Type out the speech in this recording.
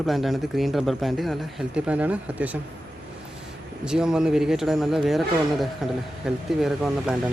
പ്ലാന്റാണ് ഇത്. Green rubber plant, നല്ല ഹെൽത്തി പ്ലാന്റാണ്. അത്യാവശ്യം ജീവൻ വന്ന് വെരിഗേറ്റഡ് നല്ല വേരൊക്കെ വന്നത് കണ്ടല്ലേ, ഹെൽത്തി വേരൊക്കെ വന്ന പ്ലാന്റാണ്.